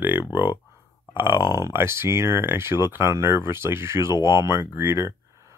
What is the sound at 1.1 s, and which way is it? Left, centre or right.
Speech, right.